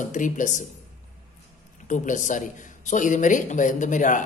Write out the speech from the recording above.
3 plus 2 plus, sorry. So இதுமாரி நம்ம எந்தமாரி.